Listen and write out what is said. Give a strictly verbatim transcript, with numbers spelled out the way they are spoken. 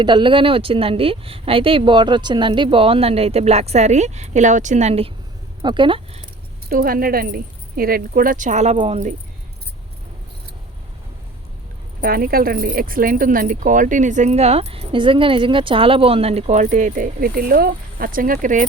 డల్గానే వచ్చిందండి. అయితే ఈ బార్డర్ వచ్చిందండి, బాగుందండి. అయితే బ్లాక్ శారీ ఇలా వచ్చిందండి. ఓకేనా? టూ హండ్రెడ్ అండి. ఈ రెడ్ కూడా చాలా బాగుంది. రాణి కలర్ అండి, ఎక్సలెంట్ ఉందండి క్వాలిటీ. నిజంగా నిజంగా నిజంగా చాలా బాగుందండి క్వాలిటీ అయితే. వీటిల్లో అచ్చంగా క్రేప్.